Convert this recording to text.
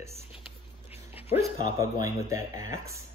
Where's Papa going with that axe?